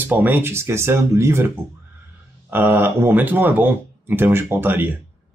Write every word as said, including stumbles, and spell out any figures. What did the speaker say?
Principalmente, esquecendo do Liverpool, uh, o momento não é bom em termos de pontaria.